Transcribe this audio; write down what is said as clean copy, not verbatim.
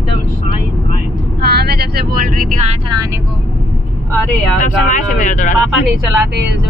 एकदम साई। हाँ, मैं जब से बोल रही थी गाना चलाने को। अरे यार, तब से मेरा थोड़ा। पापा नहीं चलाते।